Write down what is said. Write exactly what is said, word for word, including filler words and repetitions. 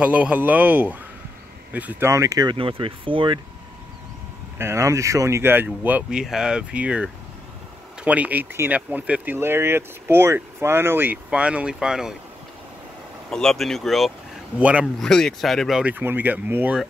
Hello, hello. This is Dominic here with Northway Ford, and I'm just showing you guys what we have here. twenty eighteen F one fifty Lariat Sport. Finally, finally, finally. I love the new grill. What I'm really excited about is when we get more